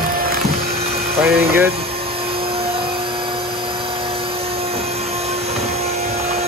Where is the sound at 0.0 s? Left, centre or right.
Right.